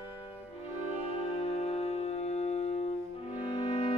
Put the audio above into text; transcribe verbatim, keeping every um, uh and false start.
(no speech)